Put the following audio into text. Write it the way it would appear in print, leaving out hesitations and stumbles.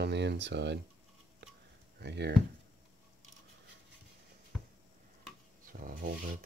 On the inside, right here. So I hold that.